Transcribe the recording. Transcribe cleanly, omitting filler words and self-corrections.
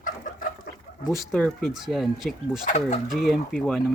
Booster feeds yan, chick booster, GMP1 ang